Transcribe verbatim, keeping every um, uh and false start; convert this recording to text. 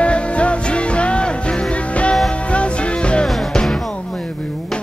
Touch me there, you can't touch me there. Oh, maybe.